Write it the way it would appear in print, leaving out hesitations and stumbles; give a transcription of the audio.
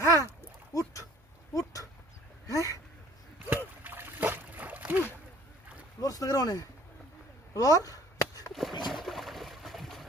হ্যাঁ, উঠ উঠ। হ্যাঁ, লড়স না কেন? লড়।